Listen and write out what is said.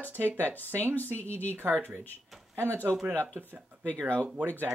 Let's take that same CED cartridge and let's open it up to figure out what exactly.